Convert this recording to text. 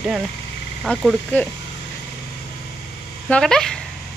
ഇതാണ് ആ കുടുക്ക്. നോക്കട്ടെ.